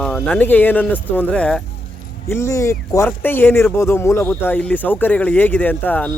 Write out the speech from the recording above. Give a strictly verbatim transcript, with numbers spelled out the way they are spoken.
ನನಗೆ ಏನನ್ನಿಸ್ತು ಅಂದರೆ, ಇಲ್ಲಿ ಕೊರತೆ ಏನಿರ್ಬೋದು, ಮೂಲಭೂತ ಇಲ್ಲಿ ಸೌಕರ್ಯಗಳು ಹೇಗಿದೆ ಅಂತ.